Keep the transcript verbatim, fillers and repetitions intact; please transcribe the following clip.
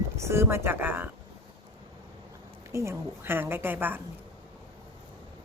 ซื้อมาจากอ่า นี่อย่างบุห้างใกล้ๆบ้าน